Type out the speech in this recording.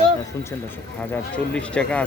আপনারা শুনছেন দর্শক, 1040 টাকা।